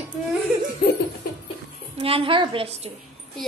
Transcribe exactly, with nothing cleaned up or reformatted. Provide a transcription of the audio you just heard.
Jan herbalist dwi.